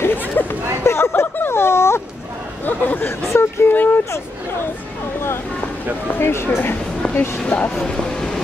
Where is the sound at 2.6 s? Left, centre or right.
Left.